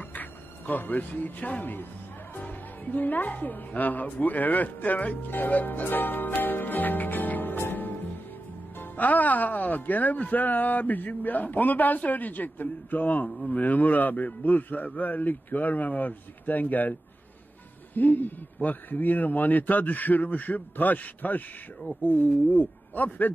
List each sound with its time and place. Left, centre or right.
0.0 s a woman's voice: left
17.9 s speech: left